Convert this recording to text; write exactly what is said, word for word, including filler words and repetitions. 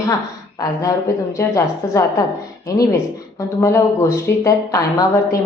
हां, पाच दहा रुपये तुमच्या जास्त जातात एनिवेज, पण तुम्हाला गोष्टी त्या टायमावर ते.